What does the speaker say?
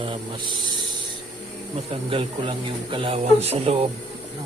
Mas matanggal ko lang yung kalawang sa loob.